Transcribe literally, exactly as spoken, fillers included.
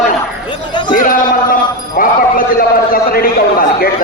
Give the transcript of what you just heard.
చీరాల మండలం, బాపట్ల జిల్లా వారి జత రెడీగా ఉండాలి గేట్.